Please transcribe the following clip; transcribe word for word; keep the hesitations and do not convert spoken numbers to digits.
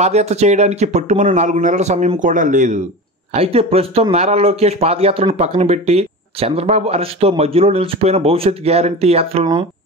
పాదయాత్ర చేయడానికి పట్టుమని నాలుగు నెలల సమయం కూడా లేదు. అయితే ప్రస్తుతం నారా లోకేష్ పాదయాత్రను పక్కన పెట్టి చంద్రబాబు అరెస్టుతో మధ్యలో నిలిచిపోయిన భవిష్యత్ గ్యారంటీ యాత్రలను